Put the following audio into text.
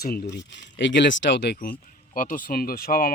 সুন্দরী। এই গ্লেজটাও দেখুন কত সুন্দর সব।